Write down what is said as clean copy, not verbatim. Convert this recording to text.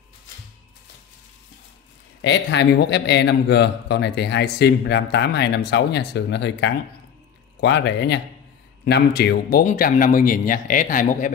S21 FE 5G, con này thì hai sim, RAM 8 256 nha, sườn nó hơi cắn. Quá rẻ nha. 5.450.000 nha, S21 FE.